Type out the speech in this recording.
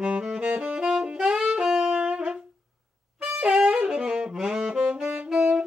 (no speech)